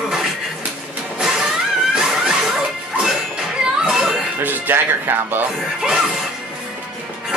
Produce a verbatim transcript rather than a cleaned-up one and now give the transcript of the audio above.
There's his dagger combo.